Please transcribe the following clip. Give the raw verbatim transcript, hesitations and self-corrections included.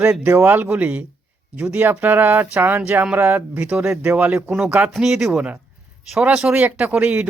দেওয়ালগুলি যদি আপনারা চান যে আমরা ভিতরের দেওয়ালে কোনো গাঁথনি দিব না, সরাসরি একটা করে ইট।